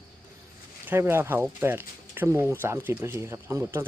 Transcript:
ใช้เวลาเผา 8 ชั่วโมง 30 นาทีครับ ทั้งหมดตั้ง